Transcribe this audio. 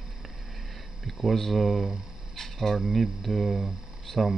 Because I need some.